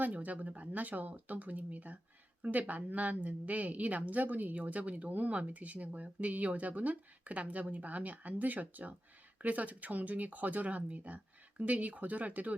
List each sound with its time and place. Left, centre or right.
0.0 s a woman's voice: right